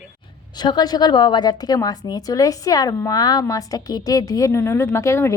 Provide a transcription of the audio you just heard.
সকাল সকাল বাবা বাজার থেকে মাছ নিয়ে চলে এসেছে, আর মা মাছটা কেটে ধুয়ে নুন হলুদ মাকে একদম।